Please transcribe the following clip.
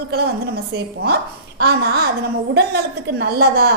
பொருட்களை வந்து நம்ம சேர்ப்போம். ஆனால் அது நம்ம உடல் நலத்துக்கு நல்லதா?